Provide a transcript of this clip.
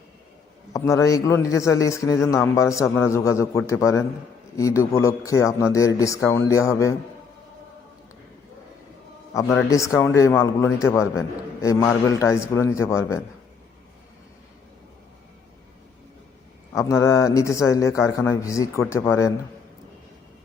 আপনারা এগুলো নিতে চাইলে স্ক্রিনে যে নাম্বার আছে আপনারা যোগাযোগ করতে পারেন। ঈদ উপলক্ষে আপনাদের ডিসকাউন্ট দেওয়া হবে, আপনারা ডিসকাউন্টে এই মালগুলো নিতে পারবেন, এই মার্বেল টাইলসগুলো নিতে পারবেন। আপনারা নিতে চাইলে কারখানায় ভিজিট করতে পারেন।